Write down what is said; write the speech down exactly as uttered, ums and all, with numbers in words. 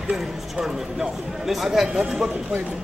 Whose tournament it is. No, listen. I've had nothing but complaints.